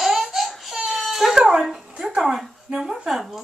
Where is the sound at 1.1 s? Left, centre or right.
Centre.